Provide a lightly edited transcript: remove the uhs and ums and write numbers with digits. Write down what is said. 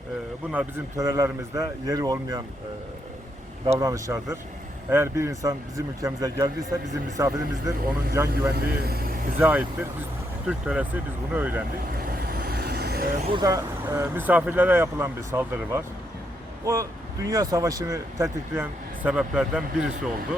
Bunlar bizim törelerimizde yeri olmayan davranışlardır. Eğer bir insan bizim ülkemize geldiyse bizim misafirimizdir. Onun can güvenliği bize aittir. Biz Türk töresi, biz bunu öğrendik. Burada misafirlere yapılan bir saldırı var. O Dünya Savaşı'nı tetikleyen sebeplerden birisi oldu.